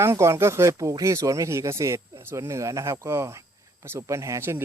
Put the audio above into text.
รั้งก่อนก็เคยปลูกที่สวนวิถีเกษตรสวนเหนือนะครับ ก็ประสบปัญหาเช่น